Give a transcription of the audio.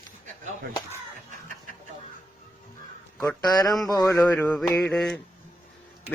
കൊട്ടാരം പോലൊരു വീട്.